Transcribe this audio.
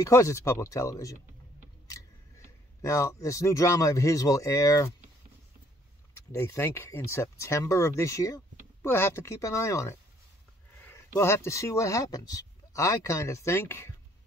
Because it's public television. Now, this new drama of his will air, they think, in September of this year. We'll have to keep an eye on it. We'll have to see what happens. I kind of think